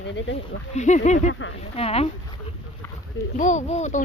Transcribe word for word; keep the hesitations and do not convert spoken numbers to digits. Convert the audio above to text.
ในนี้จะเห็นว่าเป็นทหารนะ อ่ะ บูบูตรง